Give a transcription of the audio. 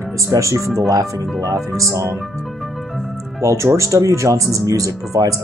especially from the Laughing and the Laughing song. While George W. Johnson's music provides a